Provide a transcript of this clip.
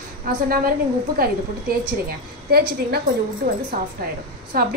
நான் சொன்ன மாதிரி நீங்கள் உப்பு காகிதம் போட்டு தேய்ச்சிருங்க. தேய்ச்சிட்டிங்கன்னா கொஞ்சம் உட்டு வந்து சாஃப்ட் ஆகிடும். ஸோ அப்படி.